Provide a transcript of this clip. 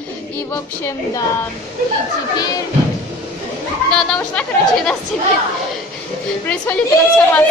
И, в общем, да. И теперь... Но она ушла, короче, у нас теперь происходит трансформация.